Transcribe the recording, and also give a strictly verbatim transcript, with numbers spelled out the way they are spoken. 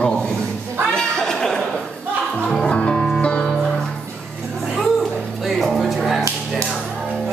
Roll, baby. Please put your asses down.